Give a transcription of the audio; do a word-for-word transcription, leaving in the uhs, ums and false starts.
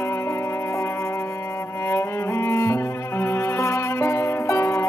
(no speech)